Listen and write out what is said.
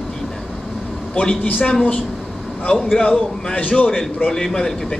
Politizamos a un grado mayor el problema del que teníamos.